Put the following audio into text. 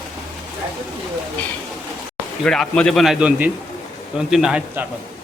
इकडे आतमध्ये पण आहेत दोन तीन, दोन तीन आहेत, चार पाच.